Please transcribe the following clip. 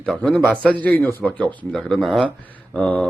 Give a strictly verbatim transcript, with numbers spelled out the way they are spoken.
있다. 그거는 마사지적인 요소밖에 없습니다. 그러나 어,